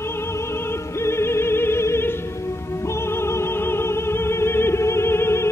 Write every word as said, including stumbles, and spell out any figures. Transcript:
Ich.